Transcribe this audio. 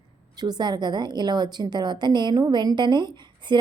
చూసారు కదా, ఇలా వచ్చిన తర్వాత నేను వెంటనే.